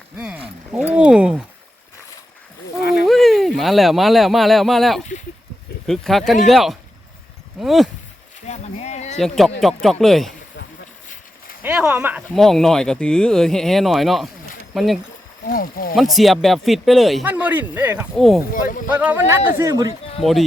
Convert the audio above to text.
แม่น โอ้ โอ้ย มาแล้ว มาแล้ว มาแล้ว มาแล้ว คึกคักกันอีกแล้ว เออ เสียงจอกจอกจอกเลย แหหอมอ่ะ มองหน่อยก็ถือ เออ แหหน่อยเนาะ มันยัง มันเสียบแบบฟิตไปเลย มันบ่ดิ้นเลยครับ โอ้ ข้อยก็มันหนักก็ซื่อบ่ดิ้น บ่ดี